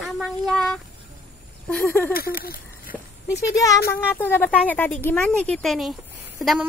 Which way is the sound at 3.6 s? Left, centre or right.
Centre.